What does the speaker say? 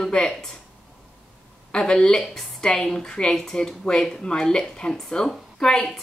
Bit of a lip stain created with my lip pencil. Great.